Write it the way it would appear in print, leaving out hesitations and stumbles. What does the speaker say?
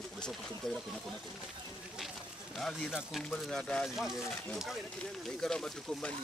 Ũgĩcoka ũkĩruta wĩra kũ na kũ na kũ? Ndathiĩ na kũu mũthenya ndathiĩ ndaikara matukũ.